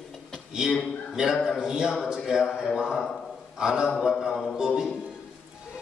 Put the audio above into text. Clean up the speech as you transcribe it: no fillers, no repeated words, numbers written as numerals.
ये मेरा कन्हैया बच गया है। वहां आना हुआ था उनको भी।